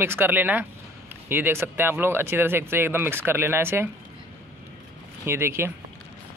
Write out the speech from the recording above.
Mix कर लेना है। ये देख सकते हैं आप लोग, अच्छी तरह से एकदम मिक्स कर लेना है इसे। ये देखिए।